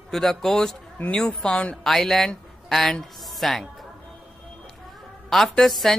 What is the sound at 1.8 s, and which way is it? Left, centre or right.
A man's voice, centre.